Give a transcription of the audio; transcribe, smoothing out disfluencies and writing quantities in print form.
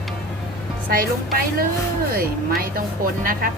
ใส่ลงไปเลย ไม่ต้องคนนะคะ